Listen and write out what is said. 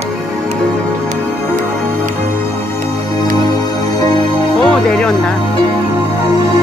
오, 내려온다.